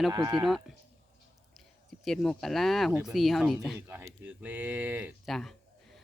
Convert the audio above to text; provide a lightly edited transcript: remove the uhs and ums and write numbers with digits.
เนาะผู้ที่เนาะ17 มกรา64เฮานี่จ้ะ ก็ให้ถือเลข จ้ะ